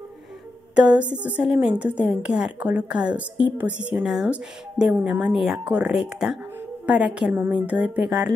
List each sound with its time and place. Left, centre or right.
0.7 s speech: centre
4.0 s speech: centre